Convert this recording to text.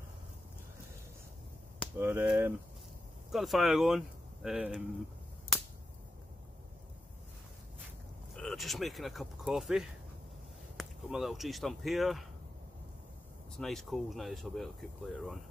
But got the fire going. Just making a cup of coffee. Got my little tree stump here. It's nice coals now, so I'll be able to cook later on.